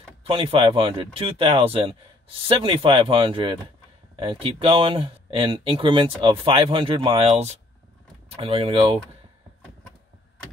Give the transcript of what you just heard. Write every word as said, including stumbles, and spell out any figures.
twenty-five hundred, two thousand, seventy-five hundred, and keep going in increments of five hundred miles. And we're gonna go.